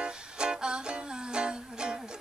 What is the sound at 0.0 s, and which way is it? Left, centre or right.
Music, right.